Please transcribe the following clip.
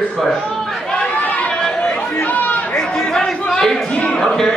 Question. 18, okay.